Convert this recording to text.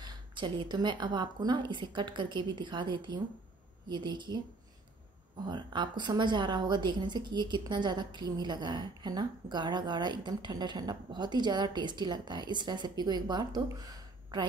चलिए तो मैं अब आपको ना इसे कट करके भी दिखा देती हूँ। ये देखिए, और आपको समझ आ रहा होगा देखने से कि ये कितना ज़्यादा क्रीमी लगा है, है ना, गाढ़ा गाढ़ा एकदम ठंडा ठंडा, बहुत ही ज़्यादा टेस्टी लगता है। इस रेसिपी को एक बार तो ट्राई।